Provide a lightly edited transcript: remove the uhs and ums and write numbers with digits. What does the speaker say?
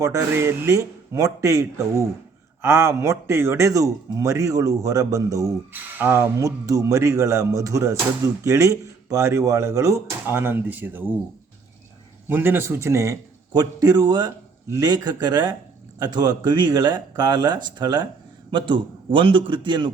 ಪೊಟರೆಯಲ್ಲಿ ಮೊಟ್ಟೆ ಇಟ್ಟವು. ಆ ಮೊಟ್ಟೆಯೊಡೆದು ಮರಿಗಳು ಹೊರಬಂದವು. ಆ ಮುದ್ದು ಮರಿಗಳ ಮಧುರ ಸದ್ದು ಕೇಳಿ ಪಾರಿವಾಳಗಳು ಆನಂದಿಸಿದವು. ಮುಂದಿನ ಸೂಚನೆ: ಕೊಟ್ಟಿರುವ ಲೇಖಕರ ಅಥವಾ ಕವಿಗಳ ಕಾಲ, ಸ್ಥಳ ಮತ್ತು ಒಂದು ಕೃತಿಯನ್ನು.